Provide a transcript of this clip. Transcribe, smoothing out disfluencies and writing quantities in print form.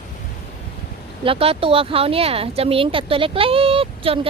แล้วก็ตัวเขาเนี่ยจะมีตั้งแต่ตัวเล็กๆ จนกระ